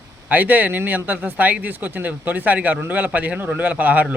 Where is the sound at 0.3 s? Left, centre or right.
Right.